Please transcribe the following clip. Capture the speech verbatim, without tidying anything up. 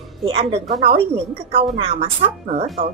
Thì anh đừng có nói những cái câu nào mà sốc nữa, tội.